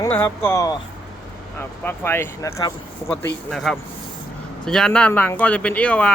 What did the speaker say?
นะครับก็ ปลั๊กไฟนะครับปกตินะครับ สัญญาณด้านหลังก็จะเป็น XLR.